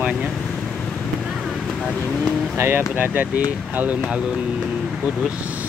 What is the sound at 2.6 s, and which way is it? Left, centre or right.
Speech, right.